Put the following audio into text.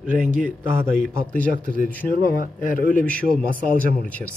Rengi daha da iyi patlayacaktır diye düşünüyorum ama eğer öyle bir şey olmazsa alacağım onu içerisine.